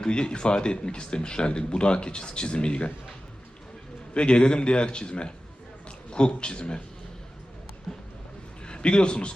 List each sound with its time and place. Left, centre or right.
0.0 s speech: left
4.1 s speech: left
7.9 s speech: centre
8.6 s a man's voice: left